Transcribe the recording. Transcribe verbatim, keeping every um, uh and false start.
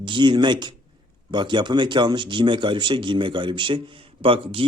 Giyinmek. Bak yapım eki almış. Giymek ayrı bir şey, giyinmek ayrı bir şey. Bak.